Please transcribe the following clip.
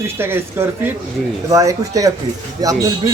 30 টাকা square feet বা 21 টাকা পিস। আপনার।